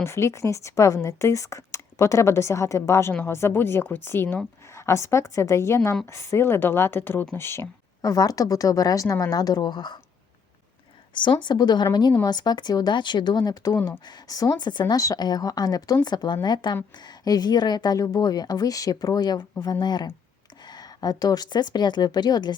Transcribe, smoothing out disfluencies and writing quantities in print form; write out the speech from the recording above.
Конфліктність, певний тиск, потреба досягати бажаного за будь-яку ціну. Аспект цей дає нам сили долати труднощі. Варто бути обережними на дорогах. Сонце буде в гармонійному аспекті удачі до Нептуну. Сонце – це наше его, а Нептун – це планета віри та любові, вищий прояв Венери. Тож це сприятливий період для